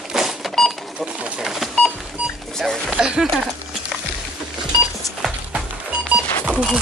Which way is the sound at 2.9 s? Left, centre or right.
Centre.